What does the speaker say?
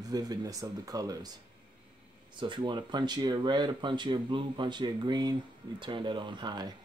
Vividness of the colors. So if you want a punchier red, a punchier blue, punchier green, you turn that on high.